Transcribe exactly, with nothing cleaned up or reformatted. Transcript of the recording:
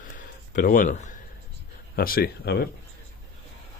Pero bueno, así, a ver.